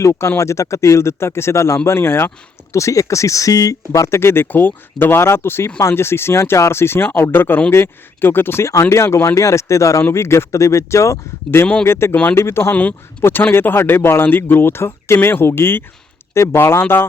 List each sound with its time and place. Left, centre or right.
0.0 s speech: left
2.7 s speech: left